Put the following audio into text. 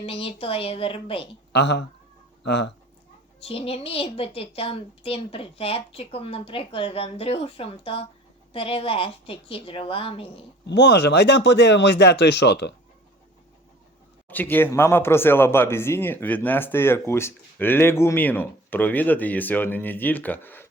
Мені тої верби. Ага. Чи не міг би ти там тим прицепчиком, наприклад, Андрюшем, то перевезти ті дрова мені? Можемо, а йдемо подивимось, де той що то. Чики, мама просила бабі Зіні віднести якусь легуміну. Провідати її сьогодні неділька.